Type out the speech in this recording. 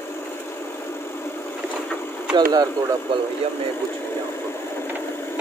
चल धर तो डब्बा ल भैया, मैं कुछ नहीं जानता।